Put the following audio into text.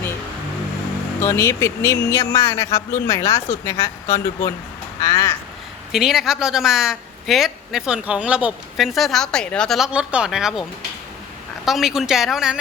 นี่ ตัวนี้ปิดนิ่มเงียบมากนะครับ รุ่นใหม่ล่าสุดนะคะกรดูดบน ทีนี้นะครับเราจะมา test ในส่วนของระบบเซ็นเซอร์เท้าเตะเดี๋ยวเราจะล็อกรถก่อนนะครับผม ต้องมีกุญแจเท่านั้น